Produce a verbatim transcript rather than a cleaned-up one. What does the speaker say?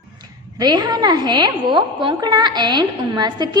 रेहाना है वो कोंकणा एंड उमा सखी।